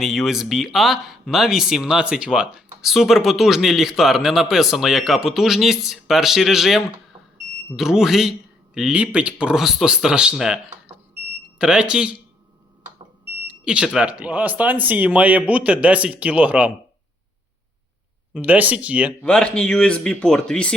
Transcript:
USB-A на 18 Вт. Суперпотужний ліхтар. Не написано, яка потужність. Перший режим. Другий. Ліпить просто страшне. Третій. І четвертий. Вага станції має бути 10 кг. 10 є. Верхній USB-порт.